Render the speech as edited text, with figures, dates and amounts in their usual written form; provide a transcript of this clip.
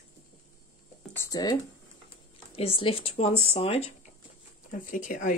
What to do is lift one side and flick it over.